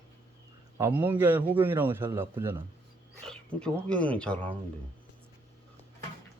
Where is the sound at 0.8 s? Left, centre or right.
Centre.